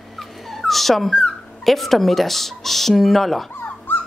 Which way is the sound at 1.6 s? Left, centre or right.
Centre.